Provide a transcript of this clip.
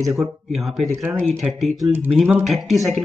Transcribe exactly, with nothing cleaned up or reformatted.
देखो यहाँ पे दिख रहा है ना ये थर्टी, तो minimum thirty second.